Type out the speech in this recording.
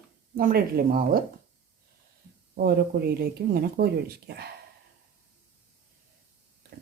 നമ്മുടെ ഇഡ്ഡലി മാവ് ഓരോ കുഴിയിലേക്കും ഇങ്ങനെ കോരി ഒഴിക്കുക.